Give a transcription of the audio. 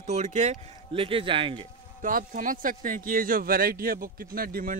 तोड़ के लेके जाएंगे। तो आप समझ सकते हैं कि ये जो वैरायटी है वो कितना डिमांड।